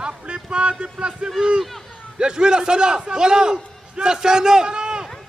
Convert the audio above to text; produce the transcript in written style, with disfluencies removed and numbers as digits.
Appelez pas, déplacez-vous. Bien joué, Lassana. Voilà. Ça, c'est un homme.